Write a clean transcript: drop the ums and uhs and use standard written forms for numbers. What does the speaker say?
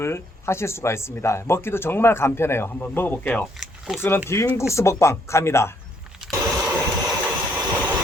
하실 수가 있습니다. 먹기도 정말 간편해요. 한번 먹어볼게요. 국수는 비빔국수 먹방 갑니다.